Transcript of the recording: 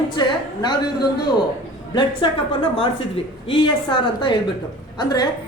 ಮುಂಚೆ ನಾವು ಇವ್ರದೊಂದು blood checkup ಅನ್ನ ಮಾಡಿಸಿದ್ವಿ, ESR ಅಂತ ಹೇಳ್ಬಿಟ್ಟು. ಅಂದ್ರೆ.